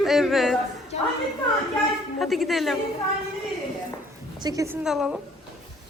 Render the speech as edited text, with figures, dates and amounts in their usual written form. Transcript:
Evet. Hadi gidelim. Ceketini de alalım.